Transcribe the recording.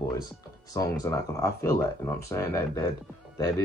Boys songs, and I feel that, you know what I'm saying? That.